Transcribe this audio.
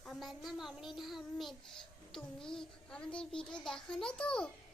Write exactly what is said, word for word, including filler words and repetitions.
আমার নাম আমরিন আহমেদ। তুমি আমাদের ভিডিও দেখো না তো?